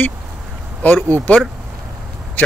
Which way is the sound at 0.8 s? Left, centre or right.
Left.